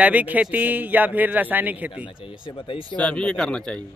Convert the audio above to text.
जैविक खेती या फिर रासायनिक खेती? चाहिए, इसे बताइए, इसके बारे में। सभी करना चाहिए।